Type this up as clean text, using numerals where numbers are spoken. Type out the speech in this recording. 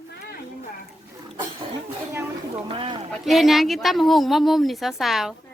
ເຮັດຫຍັງ กินตำบักหุ่งบ่มุมนี่สาวๆ